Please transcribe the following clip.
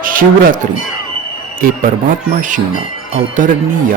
શિવરાત્રિ એ પરમાત્મા શિવના અવતરણની.